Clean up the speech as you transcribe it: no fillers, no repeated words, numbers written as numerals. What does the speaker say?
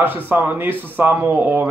Nisu samo